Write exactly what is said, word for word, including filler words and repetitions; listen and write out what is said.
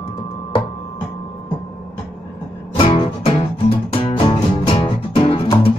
(no speech)